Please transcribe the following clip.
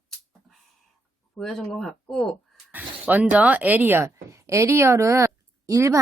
보여준 것 같고, 먼저 에리얼. 에리얼은 일반